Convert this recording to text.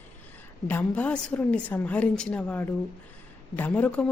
డంబాసురుణ్ణి సంహరించినవాడు, Damarukam.